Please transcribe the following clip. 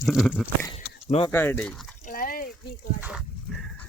નો કાઢી. લે, બીક લાગે.